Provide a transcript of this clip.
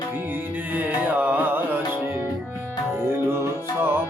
ফিরে আসে, এলো সব।